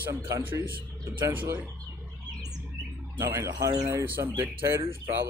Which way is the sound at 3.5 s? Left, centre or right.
Right.